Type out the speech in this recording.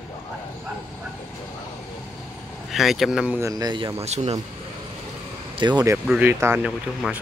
250.000 đây giờ mã số 5. Tiểu hồ điệp Duritan nha cô chú, mã số.